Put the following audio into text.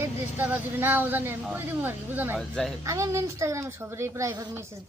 অ্যাড্রেসটা বা যদি নাও জানে আমি কই দিব আর কি, বুঝো নাই? যাই হোক। আমি এমনি ইনস্টাগ্রামে সবারই প্রাইভেট মেসেজ।